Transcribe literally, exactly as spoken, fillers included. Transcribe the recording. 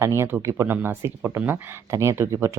தனியாக தூக்கி போடணும். நசுக்கி போட்டோம்னா தனியாக தூக்கி போட்டு.